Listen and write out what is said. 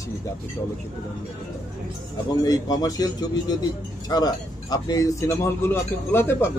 জাতীয় চলচ্চিত্র এবং এই কমার্শিয়াল ছবি যদি ছাড়া আপনি এই সিনেমা হলগুলো আপনি খোলাতে পারবেন।